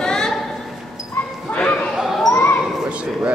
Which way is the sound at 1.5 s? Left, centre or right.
Left.